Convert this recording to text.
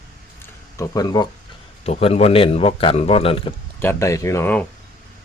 ตัวเพิ่นบ่เน้นบ่กันบ่นั่นก็จัดได้พี่น้องเฮา